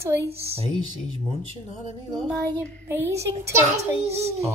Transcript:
Tortoise. He's munching that, isn't he? Look? My amazing tortoise.